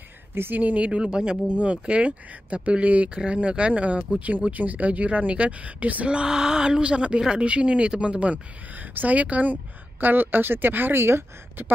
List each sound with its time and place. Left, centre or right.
0.3 s speech: right
0.6 s a woman's voice: right
11.0 s speech: right